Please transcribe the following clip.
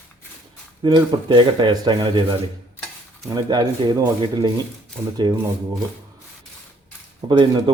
ഇതിനൊരു പ്രത്യേക ടേസ്റ്റ് അങ്ങനെ ചെയ്താലേ. അങ്ങനെ ആരും ചെയ്ത് നോക്കിയിട്ടില്ലെങ്കിൽ ഒന്ന് ചെയ്ത് നോക്കിക്കോളൂ. അപ്പോൾ ഇന്നത്തെ.